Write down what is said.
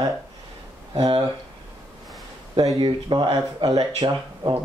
Then you might have a lecture.